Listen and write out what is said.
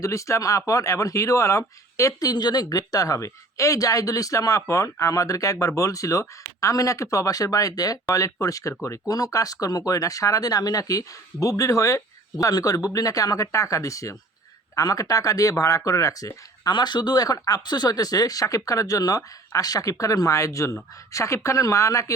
জাহিদুল ইসলাম আপন এবং হিরো আলম, এই তিনজনে গ্রেপ্তার হবে। এই জাহিদুল ইসলাম আপন আমাদেরকে একবার বলছিল, আমি নাকি প্রবাসের বাড়িতে টয়লেট পরিষ্কার করি, কোনো কাজকর্ম করি না, সারাদিন আমি নাকি বুবলির হয়ে আমি করি, বুবলি নাকি আমাকে টাকা দিছে, আমাকে টাকা দিয়ে ভাড়া করে রাখছে। আমার শুধু এখন আফসোস হইতেছে শাকিব খানের জন্য আর শাকিব খানের মায়ের জন্য। শাকিব খানের মা নাকি